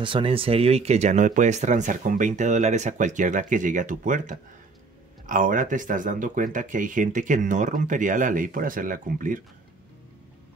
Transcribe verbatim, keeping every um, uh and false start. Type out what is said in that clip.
Son en serio y que ya no puedes transar con veinte dólares a cualquiera que llegue a tu puerta. Ahora te estás dando cuenta que hay gente que no rompería la ley por hacerla cumplir.